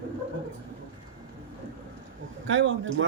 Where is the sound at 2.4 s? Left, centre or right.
Right.